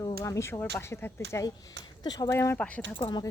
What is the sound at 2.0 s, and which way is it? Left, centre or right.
Speech, left.